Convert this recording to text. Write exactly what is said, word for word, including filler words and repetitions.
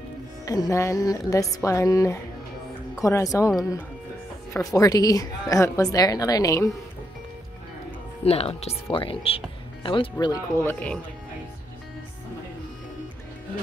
And then this one, Corazon, for forty. Uh, was there another name? No, just four inch. That one's really cool looking.